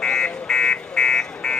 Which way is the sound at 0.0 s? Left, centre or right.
Centre.